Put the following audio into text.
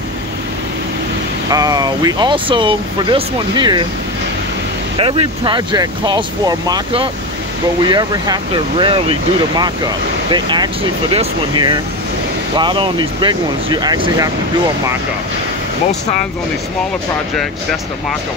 We also, for this one here, every project calls for a mock-up, but we ever have to rarely do the mock-up. They actually, for this one here, a lot on these big ones, you actually have to do a mock-up. Most times on these smaller projects, that's the mock-up.